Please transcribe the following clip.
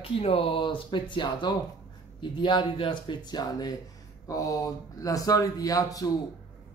Tacchino speziato, i diari della Speziale, la storia di Atsu.